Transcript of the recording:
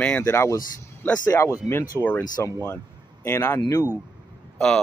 Man that I was, let's say I was mentoring someone and I knew